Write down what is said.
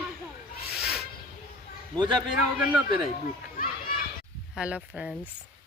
મોજા પહેર્યા વગર ન પહેરાય boot. Hello friends.